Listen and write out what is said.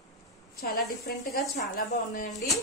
చాలా డిఫరెంట్ గా చాలా బాగున్నాయండి.